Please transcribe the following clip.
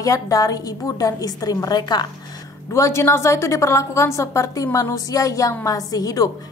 Mayat dari ibu dan istri mereka. Dua jenazah itu diperlakukan seperti manusia yang masih hidup.